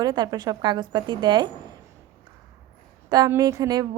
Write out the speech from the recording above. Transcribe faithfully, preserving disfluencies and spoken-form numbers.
তারপর সব কাগজপাতি দেয়। তা আমি এখানে।